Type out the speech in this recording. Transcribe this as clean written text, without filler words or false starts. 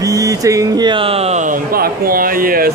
Bee Cheng Hiang, Bak Kwa, yes.